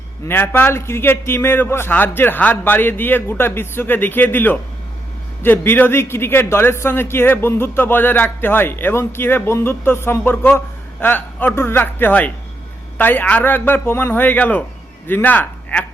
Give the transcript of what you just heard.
Nepal cricket টিমের উপর সাহায্যের হাত বাড়িয়ে দিয়ে গোটা বিশ্বকে দেখিয়ে দিল যে বিরোধী ক্রিকেট দলের সঙ্গে কীভাবে বন্ধুত্ব বজায় রাখতে হয় এবং কীভাবে বন্ধুত্ব সম্পর্ক অটুট রাখতে হয়। তাই আরও একবার প্রমাণ হয়ে গেল যে না, এক।